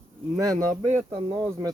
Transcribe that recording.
Не набита, але з.